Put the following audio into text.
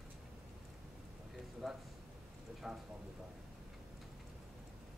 Okay, so that's the transform design.